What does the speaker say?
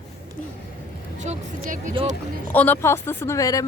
Çok sıcak ve çok güneş. Ona pastasını veremem.